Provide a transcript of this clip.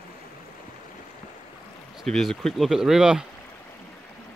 Just give you a quick look at the river.